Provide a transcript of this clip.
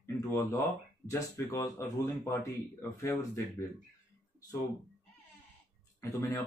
Into a law just because a ruling party favors that bill. So ये तो मैंने।